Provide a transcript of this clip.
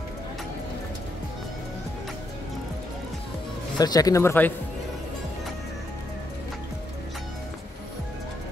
Sir check in number 5.